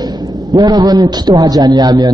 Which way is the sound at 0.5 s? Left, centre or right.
Right.